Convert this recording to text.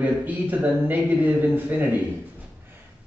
We have e to the negative infinity.